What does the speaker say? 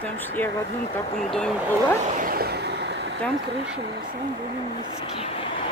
Потому что я в одном таком доме была, и там крыши на самом деле низкие.